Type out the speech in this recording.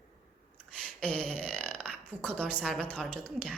Bu kadar servet harcadım ki.